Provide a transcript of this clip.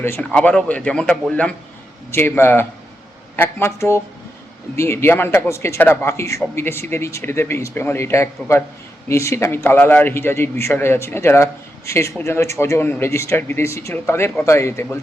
চলেছেন। আবারও যেমনটা বললাম যে একমাত্র ডিয়ামান্টাকোসকে ছাড়া বাকি সব বিদেশিদেরই ছেড়ে দেবে ইস্টবেঙ্গল, এটা এক প্রকার নিশ্চিত। আমি তালাল আর হিজাজির বিষয়টা যাচ্ছি না, যারা শেষ পর্যন্ত 6 জন রেজিস্টার্ড বিদেশি ছিল তাদের কথা এতে বলছি।